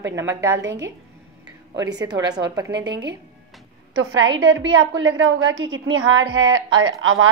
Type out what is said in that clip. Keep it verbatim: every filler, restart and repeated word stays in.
पर नमक डाल देंगे और इसे थोड़ा सा और पकने देंगे। तो फ्राइड अरबी आपको लग रहा होगा कि कितनी हार्ड है, आवाज़।